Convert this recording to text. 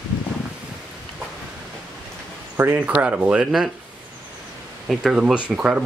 Pretty incredible, isn't it? I think they're the most incredible.